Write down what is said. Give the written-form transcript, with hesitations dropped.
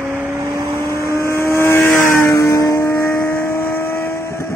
(no speech)